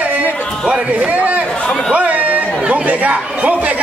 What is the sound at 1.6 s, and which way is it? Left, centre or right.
Speech, left.